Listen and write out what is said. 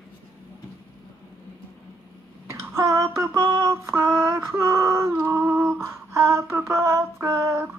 Happy birthday to you. Happy birthday.